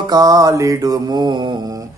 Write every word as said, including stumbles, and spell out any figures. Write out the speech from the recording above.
కాలిడుము.